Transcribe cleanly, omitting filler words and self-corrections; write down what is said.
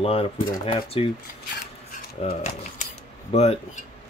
Line if we don't have to. But